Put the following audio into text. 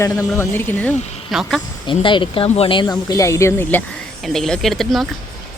നമ്മൾ വന്നിരിക്കുന്നത്. നോക്കാം എന്താ എടുക്കാൻ പോണേന്ന് നമുക്കൊരു ഐഡിയ ഒന്നും ഇല്ല. എന്തെങ്കിലുമൊക്കെ എടുത്തിട്ട് നോക്കാം.